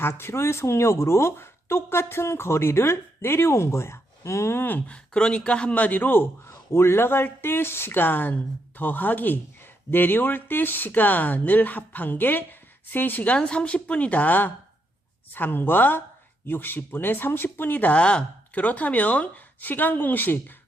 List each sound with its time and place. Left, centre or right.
0.0 s speech: left
4.9 s speech: centre; by 6.2 s left
6.7 s speech: left
13.3 s speech: centre; by 20.4 s left